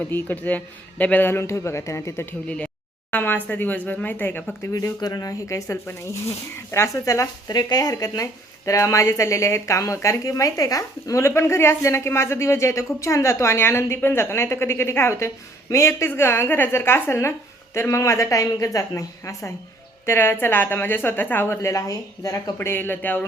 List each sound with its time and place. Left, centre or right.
0.1 s speech: left
3.1 s speech: left
4.9 s speech: left
7.5 s speech: left
22.5 s speech: left